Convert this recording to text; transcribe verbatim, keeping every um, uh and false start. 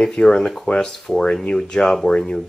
If you're on the quest for a new job or a new